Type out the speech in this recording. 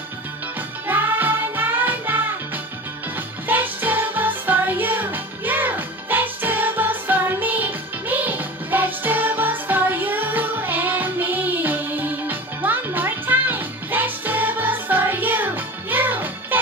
Na, na, na. Vegetables for you, you. Vegetables for me, me. Vegetables for you and me. One more time. Vegetables for you, you.